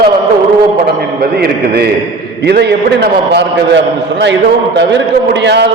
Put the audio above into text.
வந்து உருவப்படம் என்பது இருக்குது. இதை எப்படி நம்ம பார்க்குது அப்படின்னு சொன்னா, இதுவும் தவிர்க்க முடியாத.